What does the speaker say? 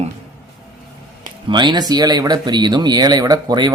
Minus 7ஐ விட பெரியதும் 7ஐ விட குறைவாக.